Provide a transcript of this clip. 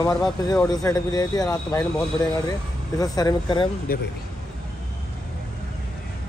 हमारे पास पिछले audio setup के लिए आई थी और आज तो भाई ने बहुत बढ़िया गाड़ी है, इसे सेरेमिक कर रहे हैं हम, देखो।